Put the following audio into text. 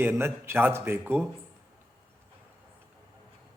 ಚಾಚಬೇಕು.